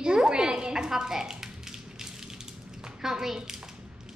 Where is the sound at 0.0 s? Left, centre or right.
Right.